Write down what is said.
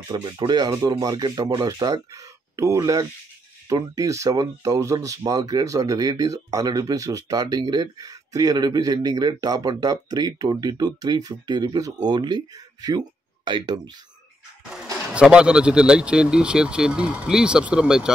మాత్రమే. Today Anantapur market tomato stock 2,27,000 small crates and rate is ₹100 starting rate, ₹300 ending rate, top and top ₹320 to ₹350 only few items. సమాచారం నచ్చితే like చేయండి, share చేయండి. Please subscribe my channel.